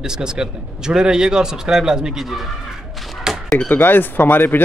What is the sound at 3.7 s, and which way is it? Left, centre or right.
Speech, left.